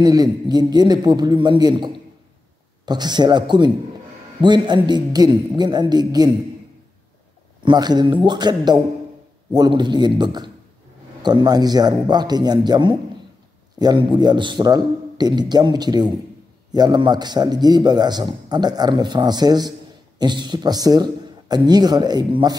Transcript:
Leen ngeen génne peuple bi, man ngeen ko, parce que c'est la commune. Bu ngeen andee génn, bu ngeen andee génn, maa xëy na waqet daw wala mu def li ngeen bëgg. Kon maa ngi ziar bu baax te ñaan jàmm. Yàlla na buur Yàlla sutural te indi jàmm ci réew mi. Yàlla na Macky Sall jëri bagaasam ànd ak armée française, Institut Pasteur ak ñi nga xam ne ay mafia.